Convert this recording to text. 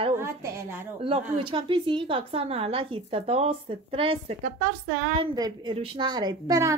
Lo kuich kampi si kaksana la jita 12, 13, 14 años re rushna re, pero.